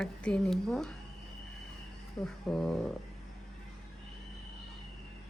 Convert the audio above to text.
দিয়ে নিব। ওহো।